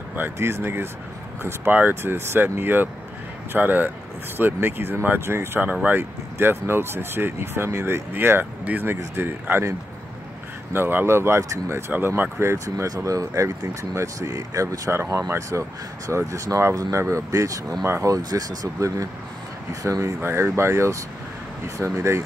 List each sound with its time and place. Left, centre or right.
0.1 s speech: right
6.3 s speech: right
9.1 s speech: right
20.2 s speech: right